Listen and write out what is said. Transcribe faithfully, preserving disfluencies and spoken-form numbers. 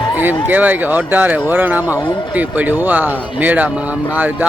એમ કહેવાય કે અઢારે વરણામાં ઉમટી પડ્યું આ મેળામાં. આમ આ.